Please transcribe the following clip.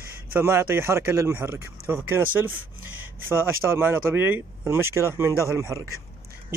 فما يعطي حركة للمحرك. ففكينا السلف فاشتغل معنا طبيعي، المشكلة من داخل المحرك.